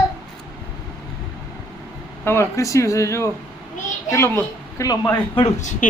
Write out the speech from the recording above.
અમારા કૃષિ છે, જો કેટલો કેટલો માયાળુ છે.